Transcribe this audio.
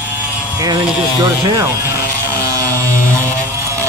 And then you just go to town.